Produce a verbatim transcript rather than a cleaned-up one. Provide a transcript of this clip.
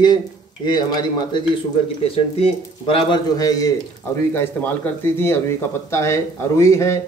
ये ये हमारी माता जी शुगर की पेशेंट थी, बराबर जो है ये अरुई का इस्तेमाल करती थी। अरुई का पत्ता है, अरुई है।